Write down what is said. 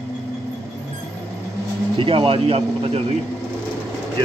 ठीक है, आवाज़ भी आपको पता चल रही है। ये।